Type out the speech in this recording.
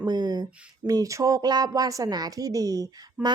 มือ มีโชคลาภวาสนาที่ดี